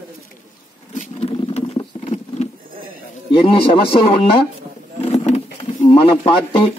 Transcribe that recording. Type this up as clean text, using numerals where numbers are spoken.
ఎన్ని సమస్యలు ఉన్నా మన పార్టీ.